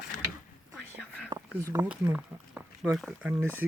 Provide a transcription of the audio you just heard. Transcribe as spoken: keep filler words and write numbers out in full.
Ay yaprak. Kız korkma. Bak annesi.